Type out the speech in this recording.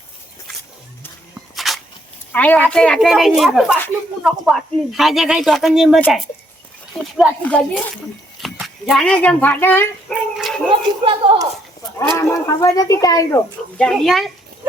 આયો, આટલે આટલે નહીં જઈ. બાટલી હું નાખું બાટલી. હા, જે કઈ ટોકન જઈને બતાય. પીપળાથી જજે. જાણે કેમ ફાટે હે? મને પીપળા તો. હા, મને ખબર નથી તારી તો. જાણ્યા.